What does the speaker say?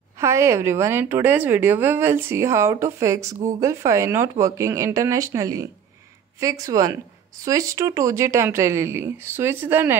Hi everyone, in today's video we will see how to fix Google Fi not working internationally. Fix 1. Switch to 2G temporarily. Switch the